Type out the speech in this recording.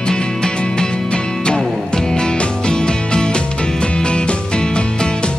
(no speech)